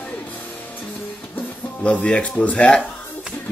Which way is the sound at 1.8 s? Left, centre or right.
Left.